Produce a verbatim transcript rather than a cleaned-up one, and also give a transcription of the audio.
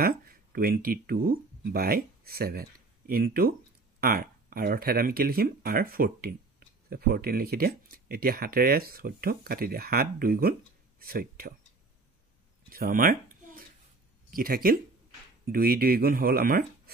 Twenty two by seven into R. আৰৰ ঠাইত আমি কি লিখিম? R fourteen. Fourteen লিখি দিয়া। এতিয়া সাতেৰে চৈধ্য কাটি দিয়া, সাত দুই গুণ চৈধ্য। চ' আমাৰ কি থাকিল? দুই দুই গুণ হ'ল আমাৰ।